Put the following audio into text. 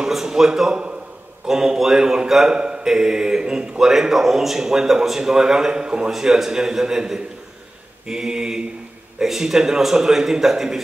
Presupuesto, cómo poder volcar un 40 o un 50% más de carne, como decía el señor intendente. Y existen entre nosotros distintas tipificaciones.